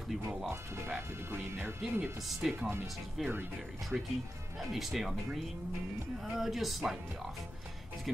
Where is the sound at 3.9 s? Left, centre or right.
Centre.